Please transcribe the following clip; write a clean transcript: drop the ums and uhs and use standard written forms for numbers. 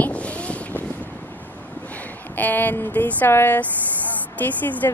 And this is the